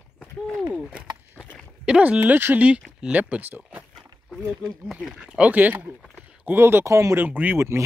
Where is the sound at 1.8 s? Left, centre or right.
Centre.